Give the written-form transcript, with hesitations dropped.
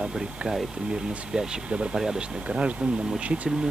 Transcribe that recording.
Обрекает мирно спящих добропорядочных граждан на мучительную.